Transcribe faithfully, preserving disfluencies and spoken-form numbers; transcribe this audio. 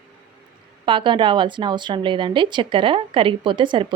పాకం రావాల్సిన అవసరం లేదండి, చక్కెర కరిగిపోతే సరిపోతుంది.